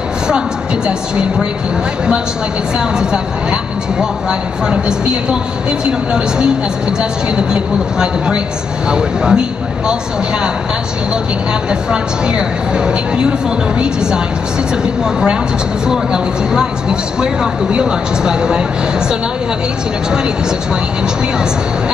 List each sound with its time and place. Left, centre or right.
4.0 s a woman's voice: centre
11.9 s a woman's voice: centre
15.9 s a woman's voice: centre
17.7 s a woman's voice: centre